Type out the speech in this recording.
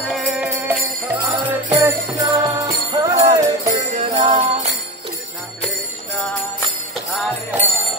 Hare Krishna, Hare Krishna, Krishna Krishna, Hare.